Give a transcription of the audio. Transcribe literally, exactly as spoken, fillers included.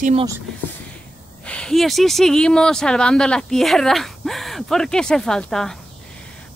Y así seguimos salvando la tierra, porque hace falta.